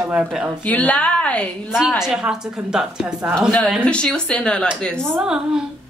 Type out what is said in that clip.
Her a bit of, you lie, you lie. Teach her how to conduct herself. No, because she was sitting there like this. Voila.